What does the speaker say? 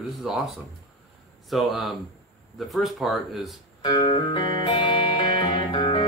This is awesome. So the first part is.